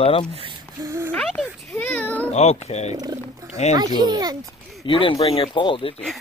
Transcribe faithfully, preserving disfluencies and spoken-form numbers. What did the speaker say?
Let them? I do too. Okay. And I Julia. Can't. You didn't bring your pole, did you?